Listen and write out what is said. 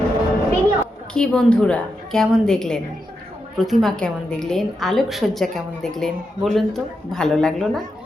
কি বন্ধুরা, কেমন দেখলেন প্রতিমা? কেমন দেখলেন আলোকসজ্জা? কেমন দেখলেন বলুন তো, ভালো লাগলো না?